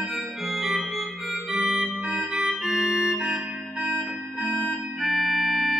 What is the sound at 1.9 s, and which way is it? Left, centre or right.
Music, right.